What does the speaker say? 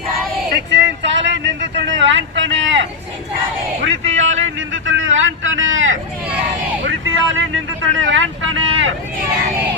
శిక్షించాలి నిందితుడిని వెంటనే. ఉరి తీయాలి నిందితుడిని వెంటనే. ఉరి తీయాలి నిందితుడిని వెంటనే.